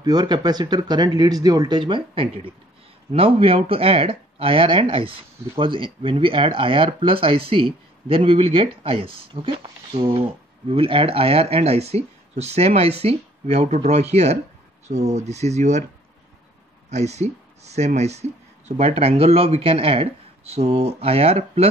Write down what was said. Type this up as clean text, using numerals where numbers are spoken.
Pure capacitor current leads the voltage by 90 degree. Now we have to add IR and IC, because when we add IR plus IC, then we will get IS. Okay, so we will add IR and IC. So same IC we have to draw here. So this is your IC, same IC. So by triangle law we can add. So IR plus